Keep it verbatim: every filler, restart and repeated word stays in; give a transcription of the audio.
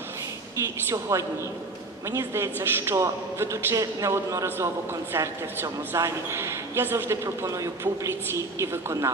І сьогодні мені здається, що, ведучи неодноразово концерти в цьому залі, я завжди пропоную публіці і виконавцям.